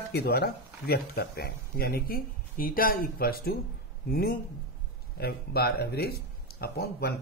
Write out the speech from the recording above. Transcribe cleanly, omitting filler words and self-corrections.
के द्वारा व्यक्त करते हैं, यानी कि eta equals to nu bar average upon 1।